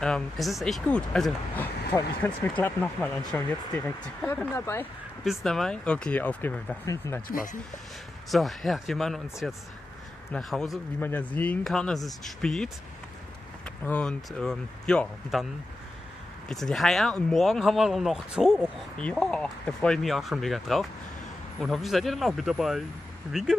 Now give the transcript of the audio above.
Es ist echt gut. Also, toll, ich könnte es mir glatt nochmal anschauen, jetzt direkt. Ich bin dabei. Bist dabei? Okay, auf gehen wir wieder. Nein, Spaß. So, ja, wir machen uns jetzt nach Hause. Wie man ja sehen kann, es ist spät. Und ja, und dann geht's in die HR und morgen haben wir dann noch Zoo. Ja, da freue ich mich auch schon mega drauf. Und hoffentlich seid ihr dann auch mit dabei. Winke.